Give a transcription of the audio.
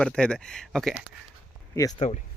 ಬರ್ತಾ ಇದೆ. Okay, S, ತಗೊಳ್ಳಿ.